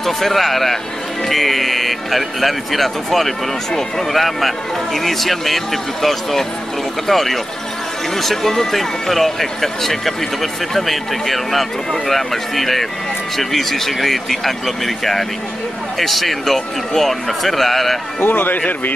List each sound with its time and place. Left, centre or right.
0.0 s speech: centre
16.0 s speech: centre
18.2 s speech: left